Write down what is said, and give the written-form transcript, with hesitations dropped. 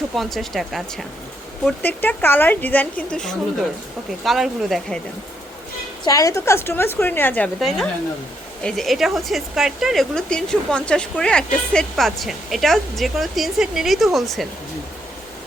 50 টাকা। আচ্ছা, প্রত্যেকটা কালার ডিজাইন কিন্তু সুন্দর। ওকে, কালারগুলো দেখাই দেন। চাইলে তো কাস্টমাইজ করে নেওয়া যাবে, তাই না? হ্যাঁ, নেওয়া যাবে। এই যে এটা হচ্ছে স্কার্টটার, এগুলো 350 করে একটা সেট পাচ্ছেন। এটাও যে কোনো তিন সেট নিলেই তো হোলসেল। জি।